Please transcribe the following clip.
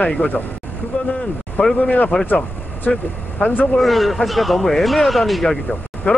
이거죠. 그거는 벌금이나 벌점, 즉 단속을 하기가 너무 애매하다는 이야기죠.